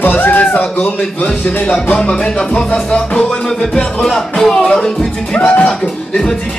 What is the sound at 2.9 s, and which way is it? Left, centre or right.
Music, centre.